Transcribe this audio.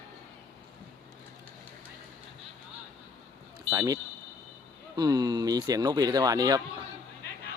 สายมิตร มีเสียงนกหวีดในจังหวะนี้ครับ